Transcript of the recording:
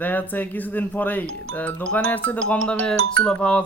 দেখা যাচ্ছে কিছুদিন পরেই দোকানের চেয়ে তো কম দামে চুলা পাওয়া।